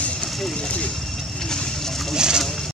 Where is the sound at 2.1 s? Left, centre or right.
Centre.